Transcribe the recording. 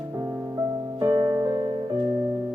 (no speech)